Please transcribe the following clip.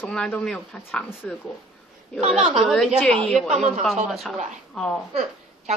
从来都没有尝试过。棒棒糖有人建议我用棒棒糖抽得出来。哦。嗯。